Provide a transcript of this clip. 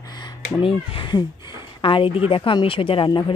মানে আর এদিকে দেখো আমি সোজা রান্নাঘরে।